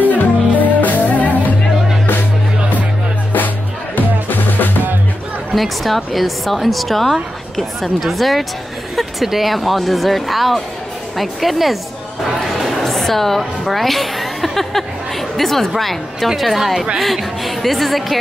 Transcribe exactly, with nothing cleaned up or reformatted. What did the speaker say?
Next stop is Salt and Straw. Get some dessert. Today I'm all dessert out. My goodness. So, Brian, this one's Brian. Don't try to hide. This is a